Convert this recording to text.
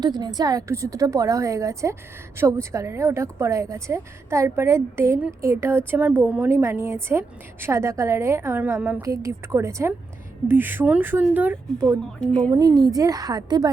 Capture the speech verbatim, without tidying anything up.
কিনেছি। আর একটু জুতোটা পরা হয়ে গেছে, সবুজ কালারের, ওটা পরা হয়ে গেছে। তারপরে দেন এটা হচ্ছে আমার বৌমনি বানিয়েছে, সাদা কালারে, আমার মামামকে গিফট করেছে। ভীষণ সুন্দর, বৌমনি নিজের হাতে।